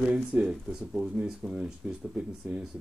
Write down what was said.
Subvencije, ki so pa v znesku, ne vem, 475.